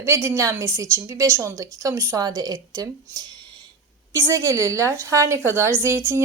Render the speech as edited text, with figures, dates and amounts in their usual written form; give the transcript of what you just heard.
Ve dinlenmesi için bir 5-10 dakika müsaade ettim. Bize gelirler. Her ne kadar zeytinyağı